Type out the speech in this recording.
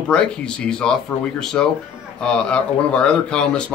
Break. He's off for a week or so. One of our other columnists,